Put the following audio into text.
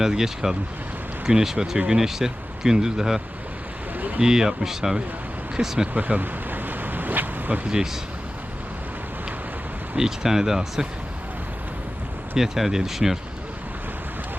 Biraz geç kaldım. Güneş batıyor. Güneş de gündüz daha iyi yapmış tabi. Kısmet bakalım. Bakacağız. Bir iki tane daha alsak yeter diye düşünüyorum.